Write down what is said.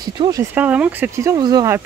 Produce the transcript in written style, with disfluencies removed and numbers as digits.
Petit tour, j'espère vraiment que ce petit tour vous aura